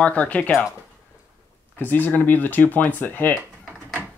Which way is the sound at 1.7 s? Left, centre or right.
Left.